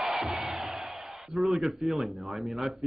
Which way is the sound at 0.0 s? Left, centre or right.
Centre.